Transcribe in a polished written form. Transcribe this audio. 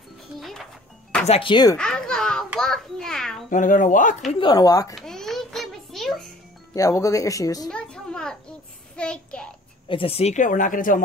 Cute. Is that cute? I'm gonna walk now. You want to go on a walk? We can go on a walk. And you give me shoes? Yeah, we'll go get your shoes. No, tell Mom it's secret. It's a secret? We're not going to tell